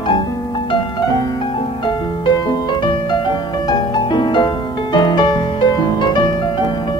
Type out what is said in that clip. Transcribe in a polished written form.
(no speech)